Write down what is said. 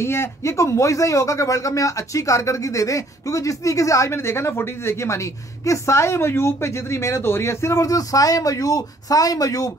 है। ये कोई मुआजिज़ा ही होगा कि वर्ल्ड कप में अच्छी कारकर्दगी दे दें, क्योंकि जिस तरीके से आज मैंने देखा ना, फुटेज देखी मानी कि साइम अयूब पे जितनी मेहनत हो रही है, सिर्फ और सिर्फ साइम अयूब, साइम अयूब।